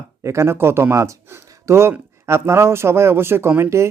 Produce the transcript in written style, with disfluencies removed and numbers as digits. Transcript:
এখানে কত মাছ। তো আপনারাও সবাই অবশ্যই কমেন্টে।